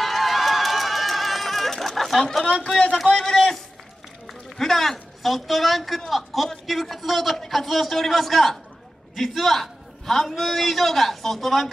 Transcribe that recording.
ソフトバンクよさこい部です。普段ソフトバンクの公式部活動として活動しておりますが、実は半分以上がソフトバンク。